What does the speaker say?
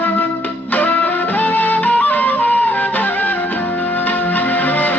(no speech)